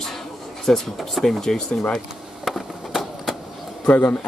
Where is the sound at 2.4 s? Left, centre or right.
Centre.